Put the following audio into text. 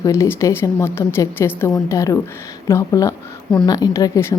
వెళ్ళి స్టేషన్ మొత్తం చెక్ చేస్తూ ఉంటారు. లోపల ఉన్న ఇంట్రాగేషన్.